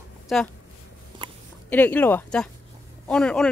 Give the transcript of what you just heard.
자, 이래 일로 와. 자, 오늘.